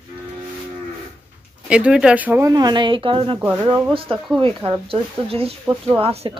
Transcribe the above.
এই দুইটার সমান হয় না, এই কারণে ঘরের অবস্থা খুবই খারাপ। যত জিনিসপত্র আছে।